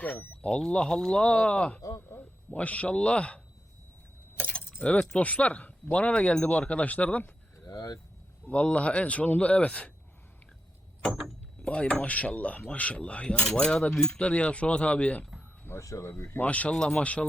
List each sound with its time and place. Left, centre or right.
0.4 s cutlery: left
1.1 s speech: left
1.9 s speech: left
2.5 s speech: left
4.4 s keys jangling: left
4.8 s speech: left
8.4 s speech: left
11.6 s speech: left
13.2 s cutlery: centre
14.2 s speech: left
15.8 s speech: left
16.4 s speech: left
16.7 s cutlery: centre
17.0 s speech: left